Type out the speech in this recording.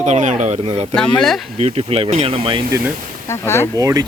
തവണ ഇവിടെ വരുന്നത്. അത്രയും ബ്യൂട്ടിഫുൾ ആയി മൈൻഡിന്, അത് ബോഡി.